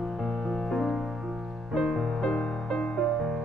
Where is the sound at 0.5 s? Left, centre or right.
Centre.